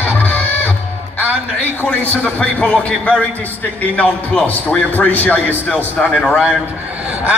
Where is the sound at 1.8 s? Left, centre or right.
Left.